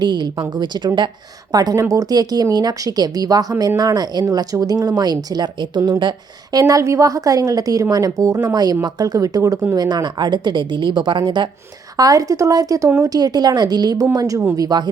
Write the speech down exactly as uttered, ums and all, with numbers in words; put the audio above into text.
മീഡിയയിൽ പങ്കുവച്ചിട്ടുണ്ട്. പഠനം പൂർത്തിയാക്കിയ മീനാക്ഷിക്ക് വിവാഹം എന്നാണ് എന്നുള്ള ചോദ്യങ്ങളുമായും ചിലർ എത്തുന്നുണ്ട്. എന്നാൽ വിവാഹ കാര്യങ്ങളുടെ തീരുമാനം പൂർണ്ണമായും മക്കൾക്ക് വിട്ടുകൊടുക്കുന്നുവെന്നാണ് അടുത്തിടെ ദിലീപ് പറഞ്ഞത്. ആയിരത്തി തൊള്ളായിരത്തി തൊണ്ണൂറ്റിയെട്ടിലാണ് ദിലീപും മഞ്ജുവും വിവാഹിതരായത്.